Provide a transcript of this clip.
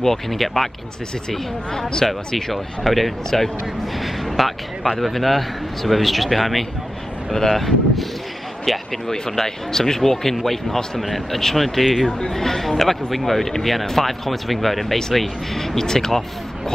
Walking and get back into the city. So I'll see you shortly. How are we doing? So back by the river there. So the river's just behind me over there. Yeah, been a really fun day. So I'm just walking away from the hostel a minute. I just want to do, they have like a ring road in Vienna, 5 kilometer ring road, and basically you tick off